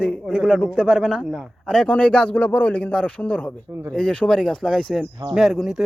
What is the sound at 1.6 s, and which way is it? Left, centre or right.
A man's voice, centre.